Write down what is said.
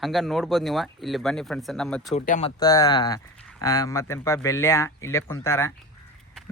ಹಂಗೆ ನೋಡ್ಬೋದು ನೀವು. ಇಲ್ಲಿ ಬನ್ನಿ ಫ್ರೆಂಡ್ಸ್, ನಮ್ಮ ಚೋಟ್ಯ ಮತ್ತು ಮತ್ತೇನಪ್ಪ ಬೆಲ್ಯ ಇಲ್ಲೇ ಕುಂತಾರ.